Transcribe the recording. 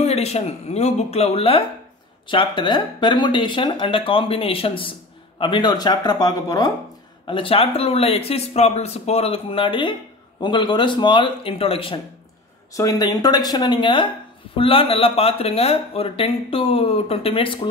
New edition new புக்கில் உள்ள chapter permutation and combinations அப்படின்ற ஒரு சாப்டரை பார்க்க போகிறோம். அந்த சாப்டரில் உள்ள எக்ஸசைஸ் ப்ராப்ளம்ஸ் போகிறதுக்கு முன்னாடி உங்களுக்கு ஒரு small introduction. So இந்த இன்ட்ரோடக்ஷனை நீங்கள் ஃபுல்லாக நல்லா பார்த்துருங்க. ஒரு 10 to 20 மினிட்ஸ்க்குள்ளே.